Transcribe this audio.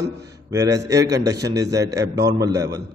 whereas air conduction is at abnormal level.